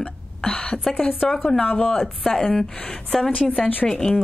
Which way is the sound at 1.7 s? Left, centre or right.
Left.